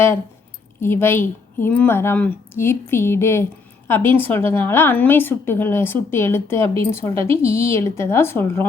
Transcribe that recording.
இவை, இம்மரம், இவ்வீடு அப்படின்னு சொல்கிறதுனால அண்மை சுட்டு எழுத்து அப்படின்னு சொல்கிறது ஈ எழுத்தை தான் சொல்கிறோம்.